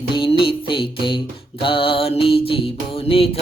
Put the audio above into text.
দিন থেকে গানি জীবনে।